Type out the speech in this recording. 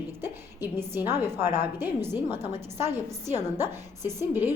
Birlikte İbn Sina ve Farabi'de müziğin matematiksel yapısı yanında sesin birey